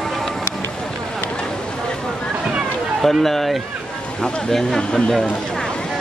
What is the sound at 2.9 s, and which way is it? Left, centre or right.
Speech, centre.